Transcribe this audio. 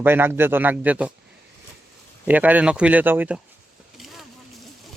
ભાઈ નાખ દેતો, નાખ દેતો. એક હારે નખવી લેતા હોય તો.